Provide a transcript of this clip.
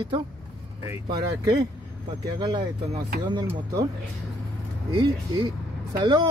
¿Para qué? Para que haga la detonación del motor. Y ¡salud!